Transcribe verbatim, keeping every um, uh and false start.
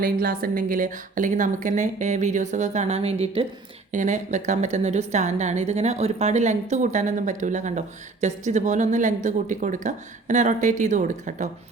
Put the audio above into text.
Class ഉണ്ടെങ്കിൽ അല്ലെങ്കിൽ നമുക്ക് തന്നെ വീഡിയോസൊക്കെ കാണാൻ വേണ്ടിയിട്ട് ഇങ്ങനെ വെക്കാൻ പറ്റുന്നൊരു സ്റ്റാൻഡാണ്. ഇതിങ്ങനെ ഒരുപാട് ലെങ്ത്ത് കൂട്ടാനൊന്നും പറ്റില്ല കണ്ടോ. ജസ്റ്റ് ഇതുപോലെ ഒന്ന് ലെങ്ത്ത് കൂട്ടി കൊടുക്കുക, അങ്ങനെ റൊട്ടേറ്റ് ചെയ്ത് കൊടുക്കുക കേട്ടോ.